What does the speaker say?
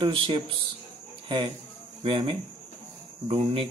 Shapes है वे हमें ढूंढने।